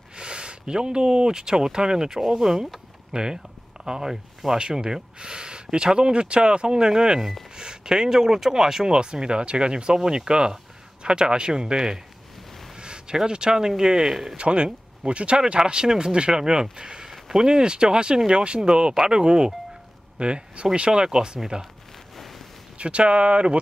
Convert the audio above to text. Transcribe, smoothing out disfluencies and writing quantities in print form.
이 정도 주차 못하면은 조금, 네, 좀 아쉬운데요. 이 자동 주차 성능은 개인적으로 조금 아쉬운 것 같습니다. 제가 지금 써보니까 살짝 아쉬운데, 제가 주차하는 게, 저는 뭐 주차를 잘 하시는 분들이라면 본인이 직접 하시는 게 훨씬 더 빠르고, 네, 속이 시원할 것 같습니다. 주차를 못